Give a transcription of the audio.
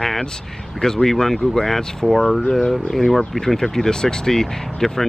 Ads, because we run Google Ads for anywhere between 50 to 60 different